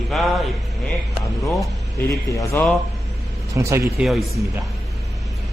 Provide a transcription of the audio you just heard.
가 이렇게 안으로 매립되어서 장착이 되어 있습니다.